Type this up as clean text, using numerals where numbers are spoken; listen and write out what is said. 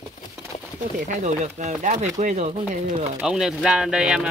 Không thể thay đổi được, đã về quê rồi không thể thay đổi được. Ông thì thực ra đây em.